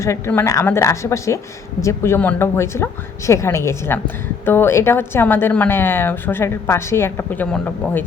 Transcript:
সোসাইটির মানে আমাদের আশেপাশে যে পুজো মণ্ডপ হয়েছিল সেখানে গিয়েছিলাম। তো এটা হচ্ছে আমাদের মানে সোসাইটির পাশেই একটা পুজো মণ্ডপ হয়েছে।